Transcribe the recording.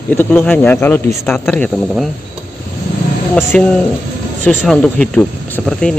Itu keluhannya kalau di starter ya teman-teman, mesin susah untuk hidup seperti ini.